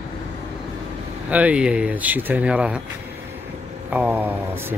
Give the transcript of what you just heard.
اي هادشي تاني راه. C'est.